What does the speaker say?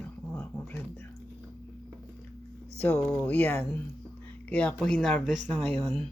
Nakuha akong red. So, yan. Kaya ako hinarvest na ngayon.